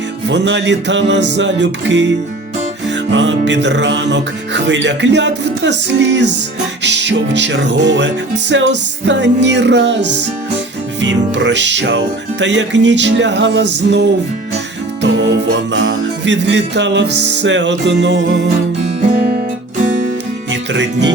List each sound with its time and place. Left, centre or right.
0.3 s music: right
3.1 s music: right
20.5 s music: right